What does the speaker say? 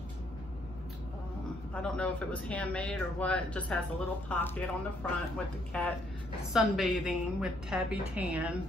I don't know if it was handmade or what. It just has a little pocket on the front with the cat sunbathing with Tabby Tan.